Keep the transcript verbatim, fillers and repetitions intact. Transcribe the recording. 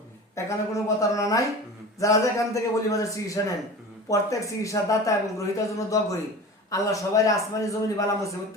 এখানে কোনো প্রতারণা নাই। যারা যেখান থেকে বলিবাজার চিকিৎসা নেন, প্রত্যেক চিকিৎসা দাতা এবং গ্রহীতার জন্য দোয়া করি, আল্লাহ সবাই আসমানি জমিনি বালা মুসিবত।